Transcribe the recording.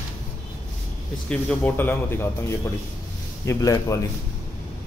इसकी भी जो बोतल है वो दिखाता हूँ, ये पड़ी, ये ब्लैक वाली।